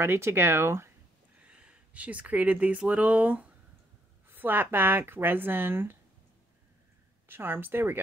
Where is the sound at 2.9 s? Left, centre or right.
Right.